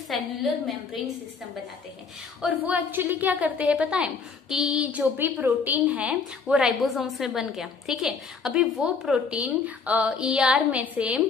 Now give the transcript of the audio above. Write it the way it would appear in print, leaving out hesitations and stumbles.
Cellular membrane system बनाते हैं। और वो एक्चुअली क्या करते हैं पता है कि जो भी प्रोटीन है वो राइबोसोम्स में बन गया, ठीक है। अभी वो प्रोटीन ER में से